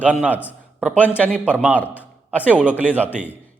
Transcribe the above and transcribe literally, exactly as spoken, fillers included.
रंगांनाच प्रपंच आणि परमार्थ असे ओळखले जाते.